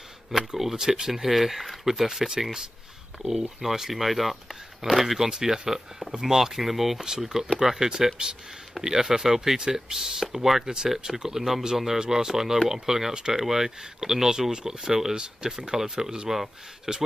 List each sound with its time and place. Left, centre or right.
0.6 s speech: centre